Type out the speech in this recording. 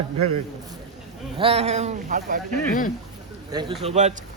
Thank you so much.